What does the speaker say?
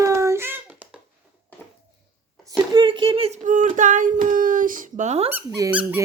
Süpürgemiz buradaymış. Bak yenge.